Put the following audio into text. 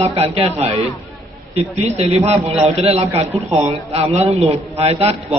รับการแก้ไข สิทธิเสรีภาพของเราจะได้รับการคุ้มครองตามรัฐธรรมนูญภายใต้